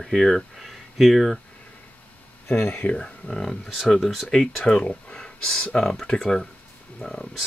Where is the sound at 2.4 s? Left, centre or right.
Left.